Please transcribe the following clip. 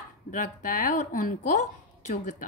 रखता है और उनको चुगता।